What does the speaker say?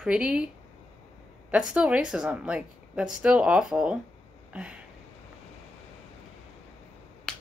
Pretty, that's still racism. Like, that's still awful.